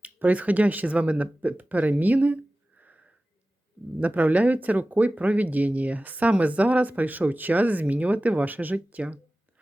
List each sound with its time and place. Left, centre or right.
0.0 s speech: right